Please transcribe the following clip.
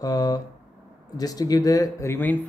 Just to give the remain